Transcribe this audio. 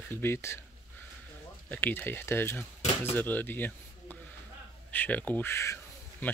في البيت أكيد حيحتاجها. الزرادية، الشاكوش.